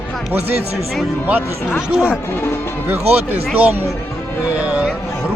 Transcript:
Позицію свою, мати свою думку, виходити з дому.